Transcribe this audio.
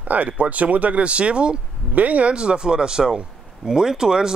Ele pode ser muito agressivo bem antes da floração, muito antes.